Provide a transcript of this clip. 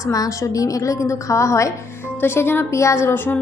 মাংস, ডিম এগুলো কিন্তু খাওয়া হয়। তো সেই জন্য পেঁয়াজ রসুন।